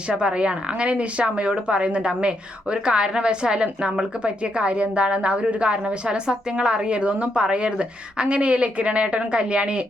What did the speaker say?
പറയാണ്. അങ്ങനെ നിഷ അമ്മയോട് പറയുന്നുണ്ട്, അമ്മേ ഒരു കാരണവശാലും നമ്മൾക്ക് പറ്റിയ കാര്യം എന്താണെന്ന് അവരൊരു കാരണവശാലും സത്യങ്ങൾ അറിയരുത്, ഒന്നും പറയരുത്. അങ്ങനെയല്ലേ കിരണേട്ടനും കല്യാണി